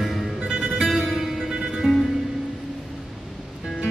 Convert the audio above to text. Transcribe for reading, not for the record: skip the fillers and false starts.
(no speech)